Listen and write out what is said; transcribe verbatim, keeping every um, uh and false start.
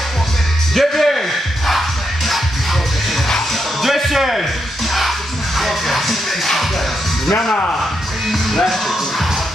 Dziewięć! Dziesięć! Zmiana!